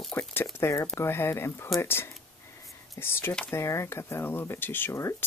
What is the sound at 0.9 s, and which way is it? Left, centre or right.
Speech, left.